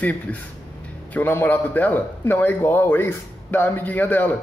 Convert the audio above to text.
Simples. Que o namorado dela não é igual ao ex da amiguinha dela.